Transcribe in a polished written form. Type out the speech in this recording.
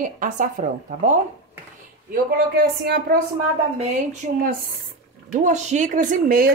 Açafrão, tá bom? E eu coloquei assim aproximadamente umas 2 xícaras e meia.